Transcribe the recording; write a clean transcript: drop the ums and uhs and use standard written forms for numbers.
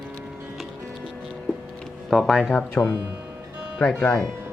ต่อไปครับชม ใกล้ๆ